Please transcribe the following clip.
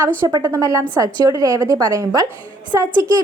ആവശ്യപ്പെട്ടതുമെല്ലാം സച്ചിയോട് രേവതി പറയുമ്പോൾ സച്ചിക്ക്